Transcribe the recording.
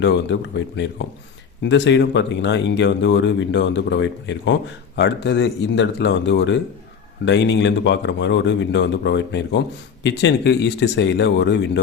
வந்து ப்ரொவைட் பண்ணியிருக்கோம். இந்த சைடும் பார்த்தீங்கன்னா இங்கே வந்து ஒரு விண்டோ வந்து ப்ரொவைட் பண்ணியிருக்கோம். அடுத்தது இந்த இடத்துல வந்து ஒரு டைனிங்லேருந்து பார்க்குற மாதிரி ஒரு விண்டோ வந்து ப்ரொவைட் பண்ணியிருக்கோம். கிச்சனுக்கு ஈஸ்ட் சைடில் ஒரு விண்டோ.